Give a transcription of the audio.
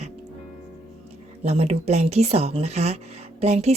เรามาดูแปลงที่ 2 นะคะ แปลงที่